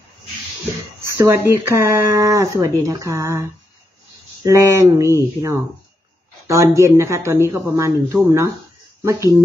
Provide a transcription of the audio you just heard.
สวัสดีค่ะ สวัสดีนะคะ แลงนี่พี่น้อง ตอนเย็นนะคะ ตอนนี้ก็ประมาณ 1 ทุ่มเนาะ มากิน